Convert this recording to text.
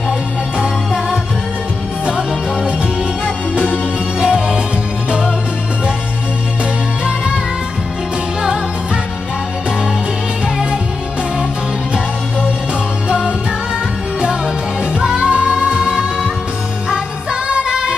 愛が叶うその時が来るって僕は信じてるから、君も諦めないでいて、何度でもこの両手をあの空へ。